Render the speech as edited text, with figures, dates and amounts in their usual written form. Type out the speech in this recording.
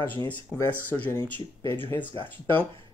agência, conversa com seu gerente, pede o resgate. Então,